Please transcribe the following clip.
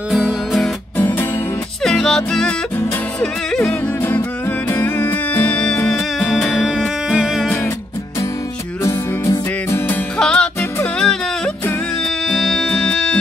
Иштей катып сүйүүнүн көлүн, жүрөсүң сен кантип күнү түн.